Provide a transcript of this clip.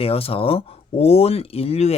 되어서 온 인류의.